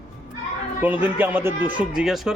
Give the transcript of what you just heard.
কোনোদিন কি আমাদের দুঃসুখ জিজ্ঞেস করে?